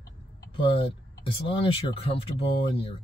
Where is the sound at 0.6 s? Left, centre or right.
Left.